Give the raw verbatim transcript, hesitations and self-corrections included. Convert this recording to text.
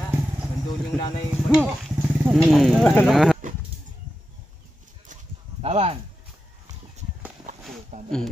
Nandun yung nanay mo. Hmm. Laban. Mm.